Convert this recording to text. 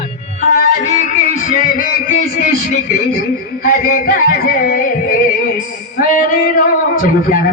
Hare Krishna Krishna Krishna Hare Hare, Hare Ram. चलिए प्यारा।